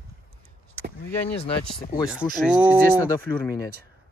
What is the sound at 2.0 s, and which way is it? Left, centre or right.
Speech, centre.